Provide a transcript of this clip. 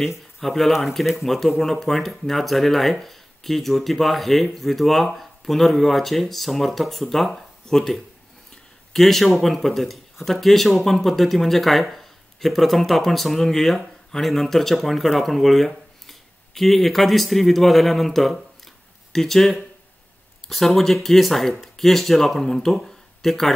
आपल्याला आणखीन एक महत्त्वपूर्ण पॉईंट ज्ञात झालेला आहे की ज्योतिबा हे विधवा पुनर्विवाहाचे समर्थकसुद्धा होते. केशवपन पद्धती. आता केशवपन पद्धती म्हणजे काय हे प्रथमतः आपण समजून घेऊया आणि नंतरच्या पॉईंटकडे आपण वळूया की एखादी स्त्री विधवा झाल्यानंतर तिचे सर्व जे केस आहेत, केस ज्याला आपण म्हणतो, ते काढले.